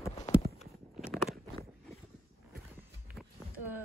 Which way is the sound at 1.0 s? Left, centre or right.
Centre.